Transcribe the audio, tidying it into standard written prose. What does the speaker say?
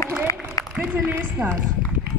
Okay, bitte lest das.